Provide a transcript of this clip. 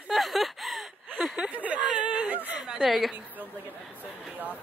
There you go. Being filmed like an episode of The Office.